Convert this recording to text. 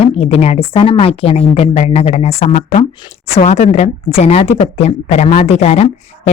ഇതിനെ അടിസ്ഥാനമാക്കിയാണ് ഇന്ത്യൻ ഭരണഘടന സമത്വം, സ്വാതന്ത്ര്യം, ജനാധിപത്യം, പരമാധികാരം.